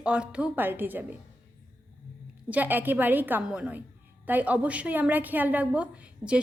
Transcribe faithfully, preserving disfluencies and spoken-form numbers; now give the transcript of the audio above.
অর্থও পাল্টে যাবে, যা একেবারেই কাম্য নয়। তাই অবশ্যই আমরা খেয়াল রাখব যে।